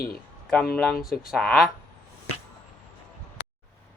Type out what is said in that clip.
กำลังศึกษา